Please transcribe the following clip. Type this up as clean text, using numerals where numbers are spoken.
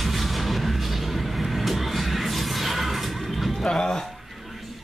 Ah.